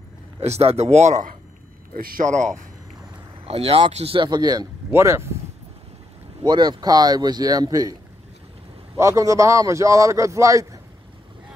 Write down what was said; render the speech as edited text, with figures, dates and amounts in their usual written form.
Is that the water is shut off. And you ask yourself again, what if? What if Kai was your MP? Welcome to the Bahamas. Y'all had a good flight?